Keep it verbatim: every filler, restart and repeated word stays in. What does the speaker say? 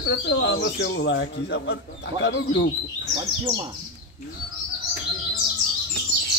Pra filmar meu celular aqui, já pra tacar no grupo. Pode filmar.